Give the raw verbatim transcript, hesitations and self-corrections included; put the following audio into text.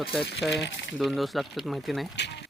होत आहेत काय दोन दिवस लागतात माहिती नाही.